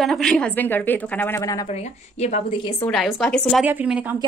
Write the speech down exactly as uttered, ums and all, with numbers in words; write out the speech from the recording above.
करना पड़ेगा, हस्बैंड घर पे है तो खाना वाना बनाना पड़ेगा। ये बाबू देखिए सो रहा है, उसको आके सुला दिया, फिर मैंने काम किया।